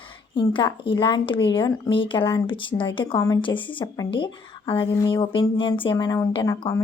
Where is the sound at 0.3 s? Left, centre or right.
Centre.